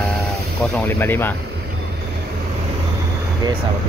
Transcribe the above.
055. Oke, sahabat.